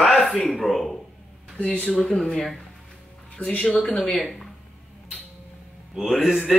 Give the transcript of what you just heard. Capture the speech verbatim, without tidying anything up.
Laughing, bro? Because you should look in the mirror. Because you should look in the mirror. What is this?